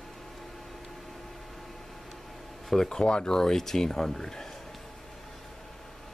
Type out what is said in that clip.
For the Quadro 1800.